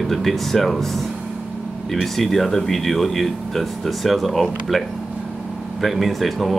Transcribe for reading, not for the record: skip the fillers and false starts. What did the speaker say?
The dead cells. If you see the other video, the cells are all black. Black means there is no more.